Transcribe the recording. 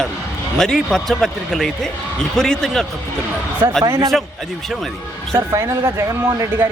మరీ పచ్చపత్రికలు అయితే విపరీతంగా కక్కుతున్నారు. సార్, అది విషం, అది విషం అది. సార్, ఫైనల్గా జగన్మోహన్ రెడ్డి గారి.